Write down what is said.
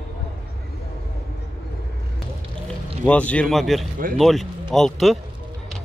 ВАЗ 2106.